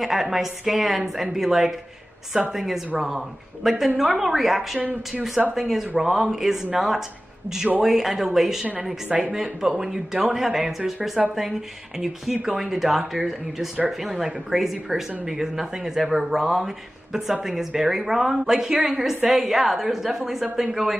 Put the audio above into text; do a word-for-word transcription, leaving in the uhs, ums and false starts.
At my scans and be like, something is wrong. Like the normal reaction to something is wrong is not joy and elation and excitement, but when you don't have answers for something and you keep going to doctors and you just start feeling like a crazy person because nothing is ever wrong, but something is very wrong. Like hearing her say, yeah, there's definitely something going